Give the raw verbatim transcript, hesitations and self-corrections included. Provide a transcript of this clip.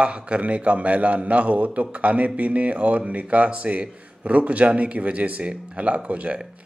करने का मैलान न हो तो खाने पीने और निकाह से रुक जाने की वजह से हलाक हो जाए।